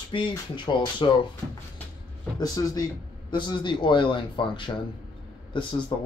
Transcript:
Speed control. So this is the oiling function. This is the